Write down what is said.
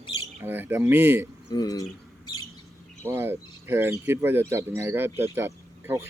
อะไรดัมมี่ อืม ว่าแผนคิดว่าจะจัดยังไงก็จะจัดค